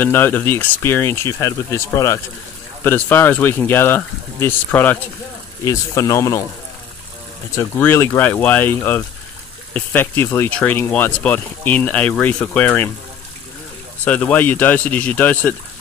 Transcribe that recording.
A note of the experience you've had with this product. But as far as we can gather, this product is phenomenal. It's a really great way of effectively treating white spot in a reef aquarium. So the way you dose it is you dose it